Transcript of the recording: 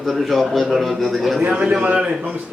ഒരു ഷോപ്പ് എന്നോട് പറഞ്ഞത് ഇങ്ങനെ. ഞാൻ വലിയ മലയാളി ഇപ്പം.